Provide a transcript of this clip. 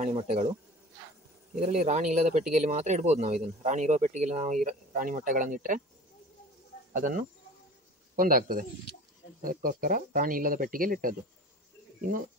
ರಾಣಿ ಮೊಟ್ಟೆಗಳು. ಇದರಲ್ಲಿ ರಾಣಿ ಇಲ್ಲದ ಪೆಟ್ಟಿಗೆಯಲ್ಲಿ ಮಾತ್ರ ಇಡ್ಬೋದು ನಾವು ಇದನ್ನು. ರಾಣಿ ಇರುವ ಪೆಟ್ಟಿಗೆಯಲ್ಲಿ ನಾವು ಈ ರಾಣಿ ಮೊಟ್ಟೆಗಳನ್ನು ಇಟ್ಟರೆ ಅದನ್ನು ಕೊಂದಾಗ್ತದೆ. ಅದಕ್ಕೋಸ್ಕರ ರಾಣಿ ಇಲ್ಲದ ಪೆಟ್ಟಿಗೆಯಲ್ಲಿ ಇಟ್ಟದ್ದು. ಇನ್ನು.